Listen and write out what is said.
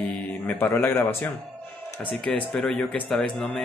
me paró la grabación. Así que espero yo que esta vez no me